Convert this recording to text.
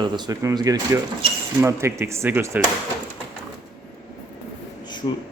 Da sökmemiz gerekiyor. Bunları tek tek size göstereceğim. Şu